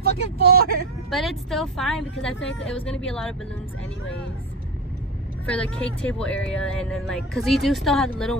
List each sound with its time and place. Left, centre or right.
0.0 s speech: right
1.1 s speech: centre
5.5 s speech: centre